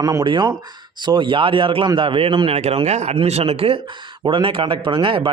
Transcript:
பண்ண முடியும். ஸோ யார் யாருக்கெல்லாம் இந்த வேணும்னு நினைக்கிறவங்க அட்மிஷனுக்கு உடனே காண்டாக்ட் பண்ணுங்கள்.